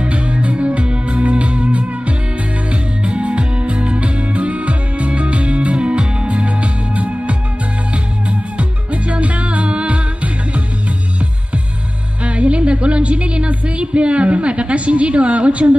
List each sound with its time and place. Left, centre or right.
0.0 s music: right
12.2 s music: right